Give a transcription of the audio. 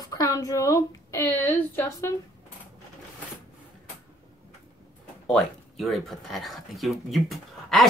Crown Jewel is Justin. Oi, you already put that on. You.